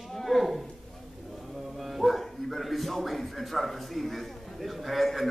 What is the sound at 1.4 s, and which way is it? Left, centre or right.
Bow-wow, centre.